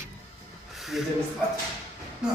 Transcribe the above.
Jedziemy z tematem.